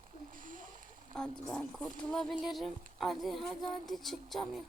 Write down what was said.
Hadi ben kurtulabilirim. Hadi hadi hadi, çıkacağım.